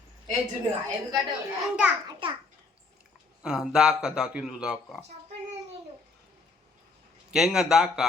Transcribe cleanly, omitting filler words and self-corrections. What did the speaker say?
ఏ జున్ను, ఎందుకంటే? దాక్క దా, తిందు దాక్క. ఏం కాదు, దాక్క.